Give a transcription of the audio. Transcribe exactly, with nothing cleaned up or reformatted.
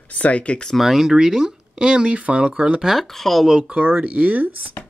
Psychic's Mind Reading. And the final card in the pack, holo card, is